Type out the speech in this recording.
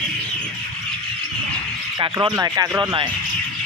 กักรถหน่อยกักรถหน่อย